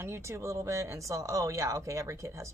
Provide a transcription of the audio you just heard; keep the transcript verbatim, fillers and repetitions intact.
On YouTube a little bit and saw, oh yeah, okay, every kit has